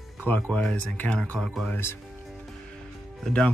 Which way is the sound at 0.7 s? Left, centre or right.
Left.